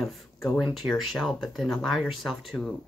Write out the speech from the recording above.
Go into your shell, but then allow yourself to